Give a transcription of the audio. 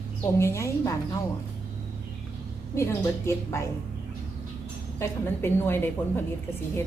โอ่งใหญ่ๆบ้านเฮาอะ มีทั้งเบิดเจ็ดใบ แต่คันมันเป็นหน่วยได้ผลผลิตก็สิเฮ็ด